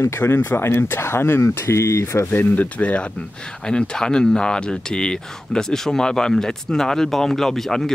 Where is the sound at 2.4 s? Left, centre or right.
Left; by 7.9 s centre.